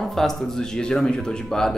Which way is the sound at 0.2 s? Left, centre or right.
Centre.